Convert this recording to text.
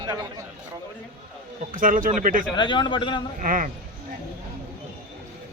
ఒక్కసారి చూడండి, పెట్టేసి. ఎలా చూడండి, పట్టుకుని అందరూ. ఆ.